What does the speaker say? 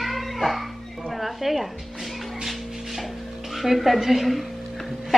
Tá. Vai lá pegar. Coitadinho.